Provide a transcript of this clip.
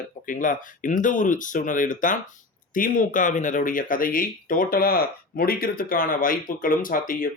ஓகேங்களா? இந்த ஒரு சூழ்நிலையில தான் திமுகவினருடைய கதையை டோட்டலா முடிக்கிறதுக்கான வாய்ப்புகளும் சாத்திய.